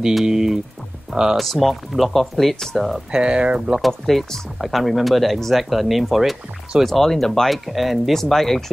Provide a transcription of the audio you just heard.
The Smok block off plates, the pair block off plates. I can't remember the exact name for it. So it's all in the bike, and this bike actually